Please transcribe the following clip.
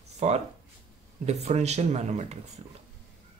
For differential manometric fluid.